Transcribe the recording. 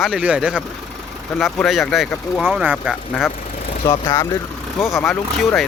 เรื่อยๆเด้อครับ สำหรับผู้ใดอยากได้กับอู่เฮานะครับกะนะครับ สอบถามหรือโทรเข้ามาลงคิวได้